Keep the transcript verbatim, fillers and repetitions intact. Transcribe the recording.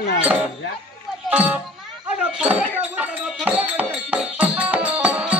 அட பகட.